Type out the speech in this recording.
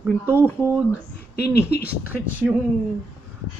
Yung tuhod, ini-stretch yung